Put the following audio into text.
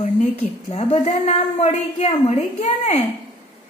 આપણને કેટલા બધા નામ મળી ગયા, મળી ગયા ને?